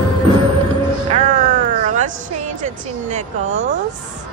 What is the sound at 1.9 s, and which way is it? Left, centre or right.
Music, centre.